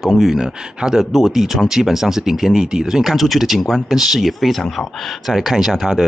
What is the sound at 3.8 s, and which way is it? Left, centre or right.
Speech, centre.